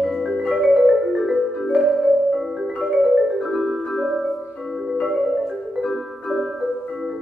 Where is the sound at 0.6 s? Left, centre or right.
Centre.